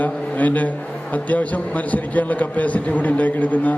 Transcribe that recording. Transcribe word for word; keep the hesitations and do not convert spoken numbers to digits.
അതിന്റെ അത്യാവശ്യം മത്സരിക്കാനുള്ള കപ്പാസിറ്റി കൂടി ഉണ്ടാക്കിയെടുക്കുന്ന.